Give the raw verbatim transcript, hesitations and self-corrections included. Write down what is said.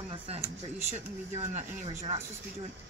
The thing, but you shouldn't be doing that anyways. You're not supposed to be doing